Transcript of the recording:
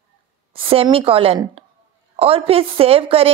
Semicolon और फिर save करें।